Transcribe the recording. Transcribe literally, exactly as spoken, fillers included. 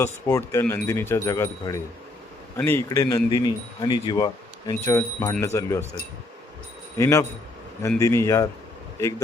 स्फोट त्या नंदिनीच्या जगात घडेल. आणि इकडे नंदिनी आणि जीवा यांच्या भांडणं चालू असतात. इनफ नंदिनी यार, एकदा.